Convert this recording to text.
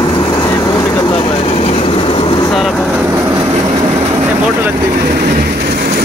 اے منہ نکلدا پئے سارا منہ، اے مٹھ لڳدی پئی ہے۔